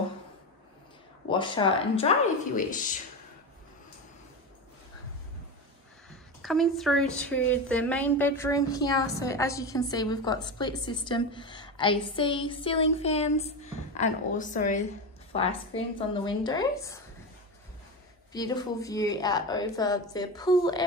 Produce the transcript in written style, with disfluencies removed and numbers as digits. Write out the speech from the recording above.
Washer and dryer if you wish. Coming through to the main bedroom here. So as you can see, we've got split system AC, ceiling fans, and also fly screens on the windows. Beautiful view out over the pool.